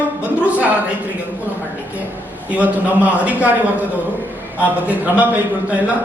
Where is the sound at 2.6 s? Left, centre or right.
Centre.